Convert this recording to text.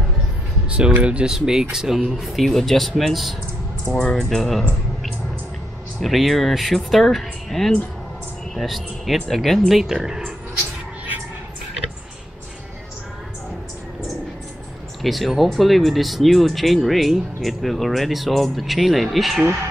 So we'll just make some few adjustments for the rear shifter and test it again later. Okay, so hopefully with this new chain ring, it will already solve the chainline issue.